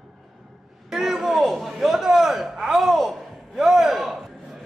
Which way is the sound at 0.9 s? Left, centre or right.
Centre.